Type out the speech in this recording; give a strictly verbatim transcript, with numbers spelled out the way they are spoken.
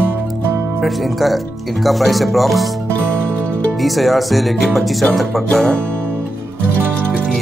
Friends, इनका इनका price approx बीस हज़ार से लेके पच्चीस हज़ार तक पड़ता है, क्योंकि।